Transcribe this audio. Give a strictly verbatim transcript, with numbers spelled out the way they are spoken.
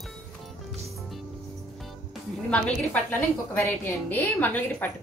ఇది మంగళగిరి పట్టులోనే ఇంకొక వెరైటీ అండి. మంగళగిరి పట్టు.